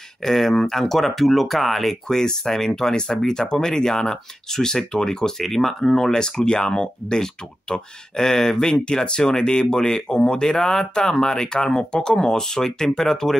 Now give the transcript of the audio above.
Ancora più locale questa eventuale instabilità pomeridiana sui settori costieri, ma non la escludiamo del tutto. Ventilazione debole o moderata, mare calmo poco mosso e temperature